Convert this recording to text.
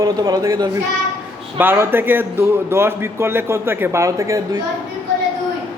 বলো তো, 12 থেকে 10 বিয়োগ, 12 থেকে 10 বিয়োগ করলে কত থাকে? 12 থেকে 2। 10 বিয়োগ করলে 2।